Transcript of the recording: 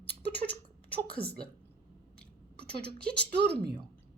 Bu çocuk çok hızlı. Bu çocuk hiç durmuyor.